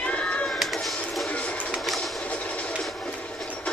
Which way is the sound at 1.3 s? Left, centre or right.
Left.